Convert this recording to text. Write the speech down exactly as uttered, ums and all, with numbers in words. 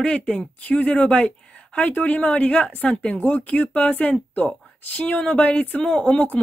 れいてんきゅうゼロ倍、配当利回りがさんてんごきゅうパーセント、信用の倍率も重くも。